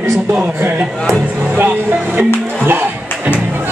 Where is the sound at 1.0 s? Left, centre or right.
Centre.